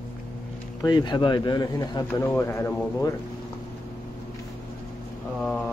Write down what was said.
طيب حبايبي، أنا هنا حاب أنوه على موضوع.